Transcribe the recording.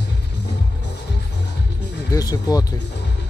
Bierzy płoty.